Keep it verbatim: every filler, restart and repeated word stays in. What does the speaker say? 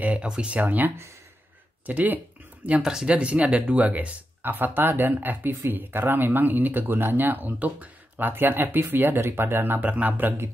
I officialnya. Jadi yang tersedia di sini ada dua guys, Avata dan F P V. Karena memang ini kegunaannya untuk latihan F P V ya, daripada nabrak-nabrak gitu.